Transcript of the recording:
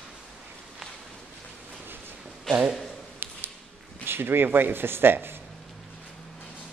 Should we have waited for Steph?